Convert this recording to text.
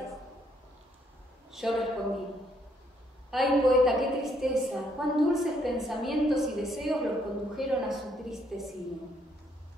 Yo respondí: ay, poeta, qué tristeza, cuán dulces pensamientos y deseos los condujeron a su triste sino.